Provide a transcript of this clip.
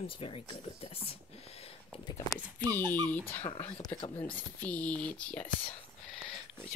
Very good with this. I can pick up his feet. Huh? I can pick up his feet. Yes.